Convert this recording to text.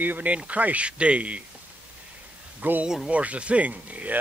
Even in Christ's day, gold was the thing.